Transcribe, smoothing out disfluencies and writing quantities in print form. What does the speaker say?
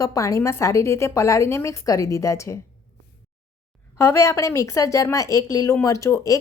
Cup પાણીમાં સારી રીતે પલાળીને મિક્સ કરી દીધા છે. હવે આપણે મિક્સર જારમાં એક લીલું મરચું, એક